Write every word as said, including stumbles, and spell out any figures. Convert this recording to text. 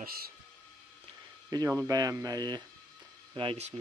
Videonu bəyənməyi, rəy qismində.